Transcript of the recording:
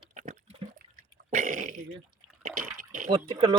প্রত্যেকটা লোক।